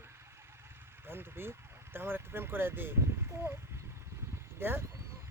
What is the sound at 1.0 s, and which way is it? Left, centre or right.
Speech, right.